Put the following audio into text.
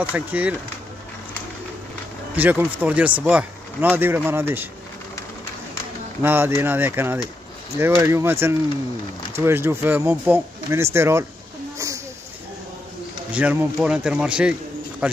Tranquille. كي جاكم الفطور ديال الصباح، ناضي ولا ما ناضيش؟ ناضي ناضي كناضي. ايوا اليوم تنتواجدوا في Montpon Ministère Hall، جينا ل Montpon Intermarché.